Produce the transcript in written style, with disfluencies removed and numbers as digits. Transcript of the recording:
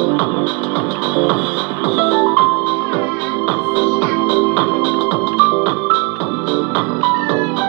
(no speech)